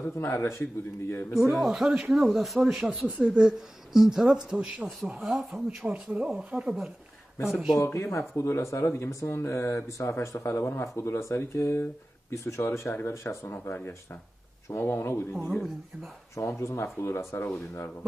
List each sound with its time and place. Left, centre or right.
0.0 s speech: left
1.6 s speech: centre
7.7 s speech: left
15.5 s speech: centre
16.3 s speech: left